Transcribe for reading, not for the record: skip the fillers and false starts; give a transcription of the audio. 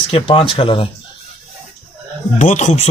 इसके 5 कलर हैं, बहुत खूबसूरत।